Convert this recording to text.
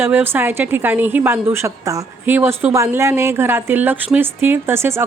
व्यवसायाच्या ठिकाणीही बांधू शकता. ही वस्तू बांधल्याने घरातील लक्ष्मी स्थिर तसेच.